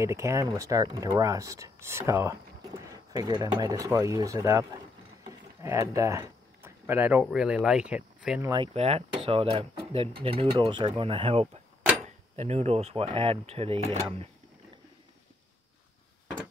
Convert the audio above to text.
The can was starting to rust, so figured I might as well use it up. And but I don't really like it thin like that, so the noodles are going to help. The noodles will add to the